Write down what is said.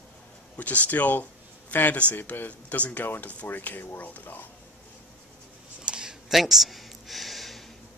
Which is still fantasy, but it doesn't go into the 40K world at all. Thanks.